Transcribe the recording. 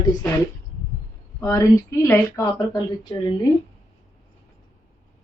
Sari ఆరెంజ్కి light copper colour ఇచ్చాడండి.